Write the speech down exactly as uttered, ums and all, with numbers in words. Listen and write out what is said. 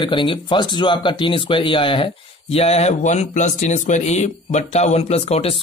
करेंगे। फर्स्ट जो आपका टेन स्क्वायर ए आया है, ये आया है one plus tan square A बट्टा one plus cot.